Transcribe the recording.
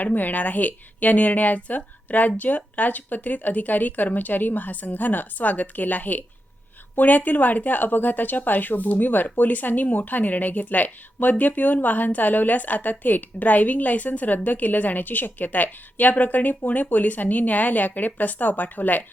मिळणार आहे. या निर्णयाचं राज्य राजपत्रित अधिकारी कर्मचारी महासंघानं स्वागत केलं आहे. पुण्यातील वाढत्या अपघाताच्या पार्श्वभूमीवर पोलिसांनी मोठा निर्णय घेतलाय. मद्य पिऊन वाहन चालवल्यास आता थेट ड्रायव्हिंग लायसन्स रद्द केलं जाण्याची शक्यता आहे. या प्रकरणी पुणे पोलिसांनी न्यायालयाकडे प्रस्ताव पाठवलाय.